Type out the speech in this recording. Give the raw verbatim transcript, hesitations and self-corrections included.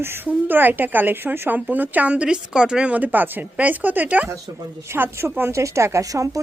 সুন্দর একটা কালেকশন, সম্পূর্ণ চান্দেরি কটনের মধ্যে পাচ্ছেন। প্রাইস কত এটা? সাতশো পঞ্চাশ। সাতশো পঞ্চাশ টাকা সম্পূর্ণ।